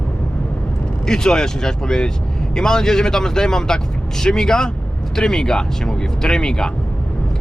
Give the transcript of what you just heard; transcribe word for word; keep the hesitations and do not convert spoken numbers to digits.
I co jeszcze chciałeś powiedzieć? I mam nadzieję, że mnie tam zdejmą tak w trzy miga? W trymiga się mówi, w trymiga.